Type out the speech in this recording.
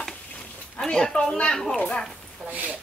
อันนี้เอาตรงน้ำโหกอะ กำลังเดือด